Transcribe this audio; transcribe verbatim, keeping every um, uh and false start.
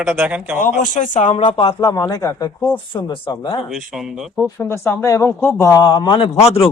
দেখেন কেমন। অবশ্যই চামড়া পাতলা মানে কাকা, খুব সুন্দর চামড়া, হ্যাঁ? খুবই সুন্দর, খুব সুন্দর চামড়া এবং খুব ভা- মানে ভদ্র।